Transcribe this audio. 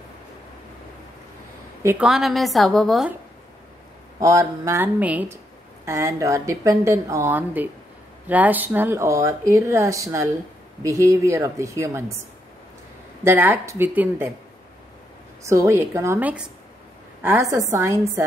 Economies, however, are man-made and are dependent on the rational or irrational behavior of the humans that act within them. So, economics as a science.